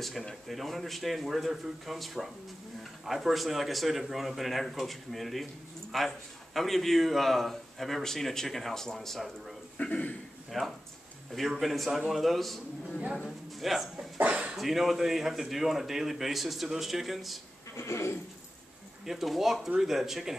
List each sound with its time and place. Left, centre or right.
0.5 s speech: centre
9.8 s a man's voice: left
10.5 s speech: centre
13.6 s speech: centre
14.1 s speech: right
14.6 s speech: centre
17.7 s speech: left
19.0 s speech: centre